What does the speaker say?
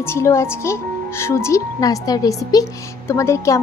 ছিল আজকে সুজির নাস্তার রেসিপি। তোমাদের কেমন